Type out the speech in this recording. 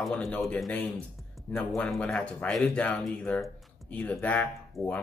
I want to know their names, number one, I'm going to have to write it down, either that, or I'm